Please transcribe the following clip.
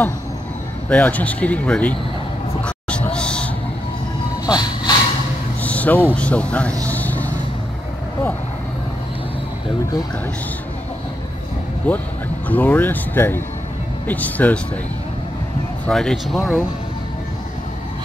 They are just getting ready for Christmas. Ah, so, so nice. Oh, there we go, guys. What a glorious day. It's Thursday. Friday tomorrow.